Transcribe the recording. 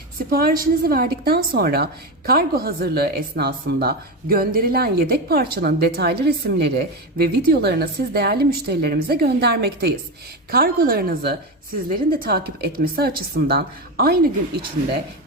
Siparişinizi verdikten sonra kargo hazırlığı esnasında gönderilen yedek parçanın detaylı resimleri ve videolarını siz değerli müşterilerimize göndermekteyiz. Kargolarınızı sizlerin de takip etmesi açısından aynı gün içinde.